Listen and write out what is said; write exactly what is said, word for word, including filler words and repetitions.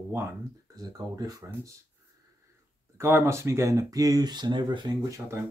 Won because of goal difference. The guy must be getting abuse and everything, which I don't.